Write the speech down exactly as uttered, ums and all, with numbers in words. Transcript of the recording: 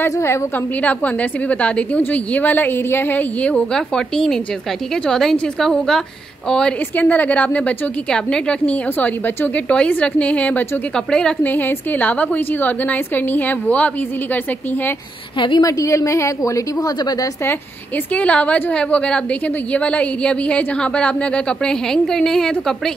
जो है वो कंप्लीट आपको अंदर से भी बता देती हूँ। जो ये वाला एरिया है ये होगा फोर्टीन इंचेस का, ठीक है, चौदह इंचेस का होगा। और इसके अंदर अगर आपने बच्चों की कैबिनेट रखनी है, सॉरी बच्चों के टॉयज़ रखने हैं, बच्चों के कपड़े रखने हैं, इसके अलावा कोई चीज़ ऑर्गेनाइज करनी है वो आप इजीली कर सकती हैं। हैवी मटीरियल में है, क्वालिटी बहुत ज़बरदस्त है। इसके अलावा जो है वो अगर आप देखें तो ये वाला एरिया भी है जहाँ पर आपने अगर कपड़े हैंग करने हैं तो कपड़े।